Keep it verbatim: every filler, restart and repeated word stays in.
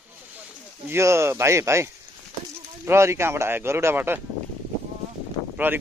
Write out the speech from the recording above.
यो भाइ भाइ प्रहरी कहाँबाट आयो? गरुडाबाट प्रहरी।